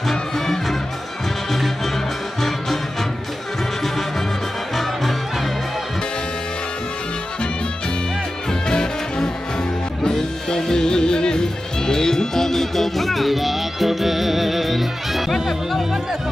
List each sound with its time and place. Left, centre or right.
0.1 s music: centre
8.6 s music: left; by 16.0 s centre